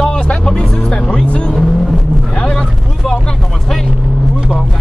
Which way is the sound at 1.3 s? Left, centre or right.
Left.